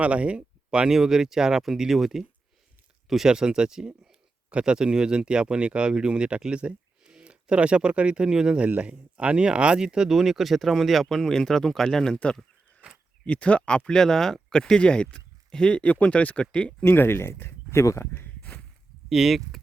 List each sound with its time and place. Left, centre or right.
0.0 s speech: right; by 16.7 s left
16.8 s speech: left
19.0 s speech: centre